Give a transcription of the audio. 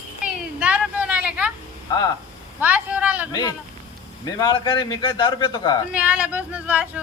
तुम्ही दारू पिऊन आले का? हा. वास येऊन आला मी तुम्हाला. मी माळकरी, मी काय दारू पितो का? तुम्ही आल्यापासूनच वास.